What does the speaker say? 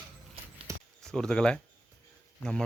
സുഹൃത്തുക്കളെ, നമ്മൾ